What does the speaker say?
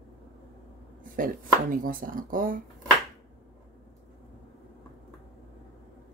Fè l fonn li konsa ankò.